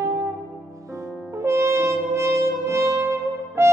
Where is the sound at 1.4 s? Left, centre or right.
Right.